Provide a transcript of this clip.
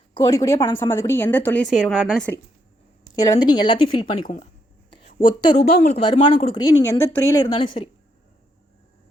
கோடி கோடியாக பணம் சம்பாதிக்கக்கூடிய எந்த தொழில் செய்கிறவங்களா இருந்தாலும் சரி, இதில் வந்து நீங்கள் எல்லாத்தையும் ஃபில் பண்ணிக்கோங்க. ஒத்த ரூபா உங்களுக்கு வருமானம் கொடுக்குறீங்க, நீங்கள் எந்த துறையில் இருந்தாலும் சரி.